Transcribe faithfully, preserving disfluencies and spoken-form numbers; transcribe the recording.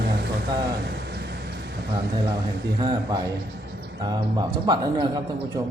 งานก่อสร้าง สะพานไทยลาวแห่งที่ ห้า ไป ตามบ่าวสมบัตินั่นนะครับท่านผู้ชม.